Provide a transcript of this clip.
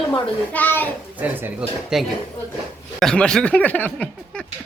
ಮಾಡುದು. ಸರಿ ಸರಿ, okay, thank you.